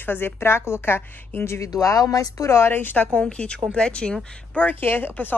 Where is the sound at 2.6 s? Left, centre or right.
Left.